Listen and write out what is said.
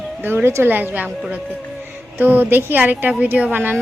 দৌড়ে চলে আসবে আম কুড়োতে। তো দেখি আরেকটা ভিডিও বানানো।